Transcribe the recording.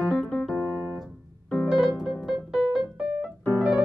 (no speech)